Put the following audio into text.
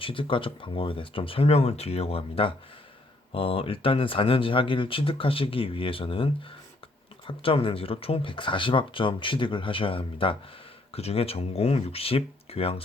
취득과정 방법에 대해서 좀 설명을 드리려고 합니다. 일단은 4년제 학위를 취득하시기 위해서는 학점은행제로 총 140학점 취득을 하셔야 합니다. 그 중에 전공 60, 교양